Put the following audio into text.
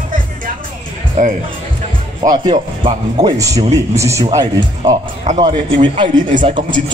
哎，哇对，望月想你，毋是想爱人哦。按怎呢？因为爱人会使讲真。